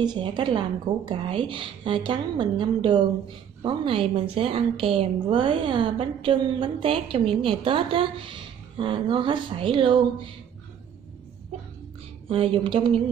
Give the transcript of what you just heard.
Chia sẻ cách làm củ cải trắng mình ngâm đường. Món này mình sẽ ăn kèm với bánh chưng, bánh tét trong những ngày Tết á, ngon hết sảy luôn. Dùng trong những.